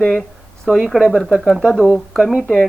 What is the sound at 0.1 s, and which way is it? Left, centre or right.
Speech, centre.